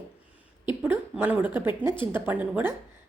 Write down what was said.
ఇప్పుడు మనం ఉడకబెట్టిన చింతపండును కూడా